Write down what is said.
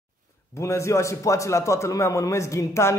Bună ziua și pace la toată lumea, mă numesc Ghintani.